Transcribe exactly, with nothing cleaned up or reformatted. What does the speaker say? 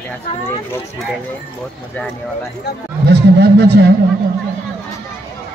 आज के मेरे ब्लॉग्स वीडियो में बहुत मज़ा आने वाला है। यसको बादमा छ।